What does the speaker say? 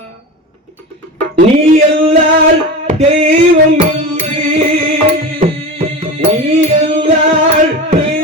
நீ எல்லால் தெய்வம் இல்லை, நீ எல்லால்.